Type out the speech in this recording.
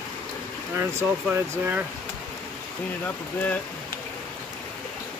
Iron sulfides there. Clean it up a bit.